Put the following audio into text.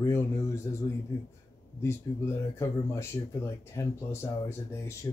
Real news. That's what these people that are covering my shit for like 10 plus hours a day should.